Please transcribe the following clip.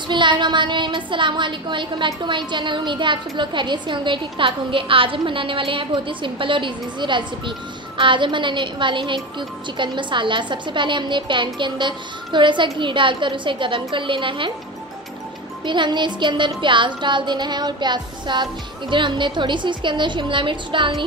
बिस्मिल्लाहिर्रहमानिर्रहीम। अस्सलाम वालेकुम, welcome back to my channel. उम्मीद है आप सब लोग खैरियत से होंगे, ठीक ठाक होंगे। आज हम बनाने वाले हैं बहुत ही सिंपल और इजी सी रेसिपी। आज हम बनाने वाले हैं क्यूब चिकन मसाला। सबसे पहले हमने पैन के अंदर थोड़ा सा घी डालकर उसे गर्म कर लेना है। फिर हमने इसके अंदर प्याज डाल देना है और प्याज के साथ इधर हमने थोड़ी सी इसके अंदर शिमला मिर्च डालनी।